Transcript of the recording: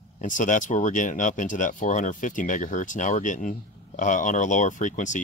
And so that's where we're getting up into that 450 megahertz. Now we're getting on our lower frequency.